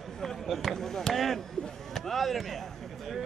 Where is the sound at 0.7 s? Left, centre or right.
Centre.